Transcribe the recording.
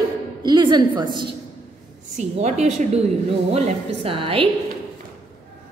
Listen first. See what you should do, you know, left side.